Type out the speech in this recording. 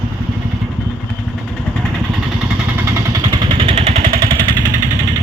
(no speech)